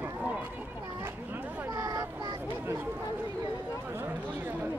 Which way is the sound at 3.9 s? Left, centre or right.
Right.